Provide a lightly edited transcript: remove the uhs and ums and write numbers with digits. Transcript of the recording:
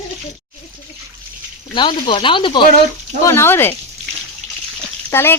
நவுந்து போ, நவுந்து போ, போ நவுரு. தலையை.